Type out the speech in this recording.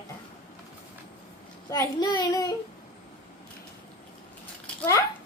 വലിഞ്ഞു വീണ്.